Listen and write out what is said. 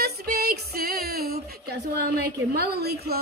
Big soup. Guess what I'm making? Mullally close.